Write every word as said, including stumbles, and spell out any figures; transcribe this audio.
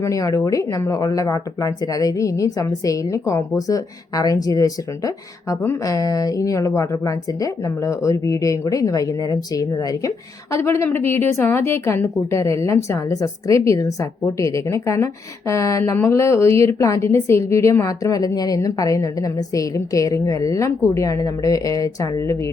മണിയോടുകൂടി നമ്മൾ ഉള്ള വാട്ടർ പ്ലാന്റ്സിന്, അതായത് ഇനിയും നമ്മൾ സെയിലിന് കോമ്പോസ് അറേഞ്ച് ചെയ്ത് വെച്ചിട്ടുണ്ട്. അപ്പം ഇനിയുള്ള വാട്ടർ പ്ലാന്റ്സിന്റെ നമ്മൾ ഒരു വീഡിയോയും കൂടെ ഇന്ന് വൈകുന്നേരം ചെയ്യുന്നതായിരിക്കും. അതുപോലെ നമ്മുടെ വീഡിയോസ് ആദ്യമായി കാണുന്ന കൂട്ടുകാരെല്ലാം ചാനൽ സബ്സ്ക്രൈബ് ചെയ്തൊന്ന് സപ്പോർട്ട് ചെയ്തേക്കണേ. കാരണം നമ്മൾ ഈ ഒരു പ്ലാന്റിന്റെ സെയിൽ വീഡിയോ മാത്രമല്ലെന്ന് ഞാൻ എന്നും പറയുന്നുണ്ട്. നമ്മൾ സെയിലും കെയറിങ്ങും എല്ലാം കൂടിയാണ് നമ്മുടെ ചാനലിൽ വീഡിയോ.